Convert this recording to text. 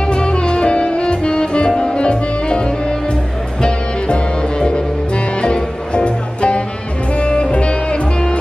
(no speech)